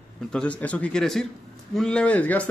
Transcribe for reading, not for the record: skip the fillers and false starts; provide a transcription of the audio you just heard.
Entonces, ¿eso qué quiere decir? Un leve desgaste.